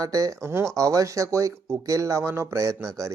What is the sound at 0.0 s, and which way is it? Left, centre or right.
Speech, right.